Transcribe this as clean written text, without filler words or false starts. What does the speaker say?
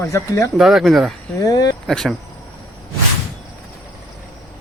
হিসাব ক্লিয়ার। দাদা, এক মিনিট দাঁড়া। অ্যাকশন।